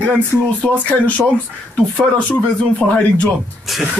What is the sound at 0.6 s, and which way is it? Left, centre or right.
Speech, left.